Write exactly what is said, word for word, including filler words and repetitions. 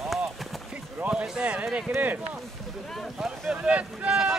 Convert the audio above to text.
Bra Petter, det räcker det.